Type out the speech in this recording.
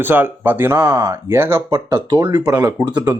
விஷால் பார்த்தீங்கன்னா ஏகப்பட்ட தோல்வி படங்களை கொடுத்துட்டு.